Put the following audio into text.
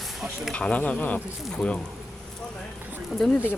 바나나가 보여. 냄새 되게.